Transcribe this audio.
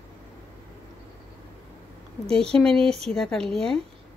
देखिए मैंने ये सीधा कर लिया है।